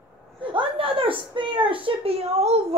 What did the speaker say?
Another spear should be over.